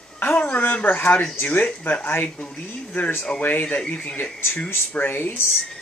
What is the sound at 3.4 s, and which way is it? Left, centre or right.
Speech, left.